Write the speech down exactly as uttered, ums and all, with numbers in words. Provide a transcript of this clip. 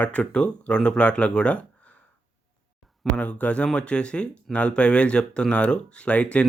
చుట్టూ రెండు ప్లాట్లకు కూడా. మనకు గజం వచ్చేసి నలభై వేలు చెప్తున్నారు, స్లైట్లీ.